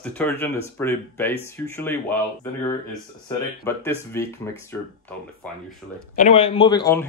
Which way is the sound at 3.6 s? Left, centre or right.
Centre.